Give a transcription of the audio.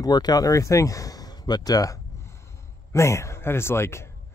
Workout and everything, but man, that is like